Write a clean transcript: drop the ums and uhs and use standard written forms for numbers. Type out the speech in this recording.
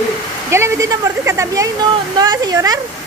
Ya le metí una mordisca también, no hace llorar.